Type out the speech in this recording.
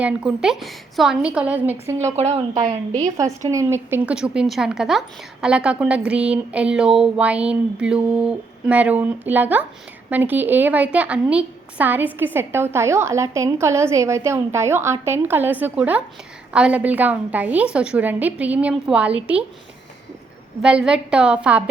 అనుకుంటే సో అన్ని కలర్స్ మిక్సింగ్లో కూడా ఉంటాయండి. ఫస్ట్ నేను మీకు పింక్ చూపించాను కదా, అలా కాకుండా green, yellow, wine, blue, maroon ఇలాగా మనకి ఏవైతే అన్ని శారీస్కి సెట్ అవుతాయో అలా 10 కలర్స్ ఏవైతే ఉంటాయో ఆ 10 కలర్స్ కూడా అవైలబుల్గా ఉంటాయి. సో చూడండి, premium quality velvet fabric.